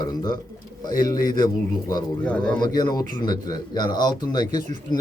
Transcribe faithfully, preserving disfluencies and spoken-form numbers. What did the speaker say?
Civarında. elliyi de bulduklar oluyor Yani ama gene otuz metre. Yani altından kes üstünden.